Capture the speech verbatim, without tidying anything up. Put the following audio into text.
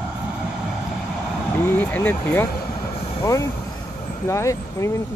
Die endet hier. Und gleich,